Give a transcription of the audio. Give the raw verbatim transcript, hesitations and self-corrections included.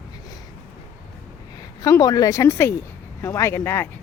ข้างบนเลยชั้นสี่มาไหว้กันได้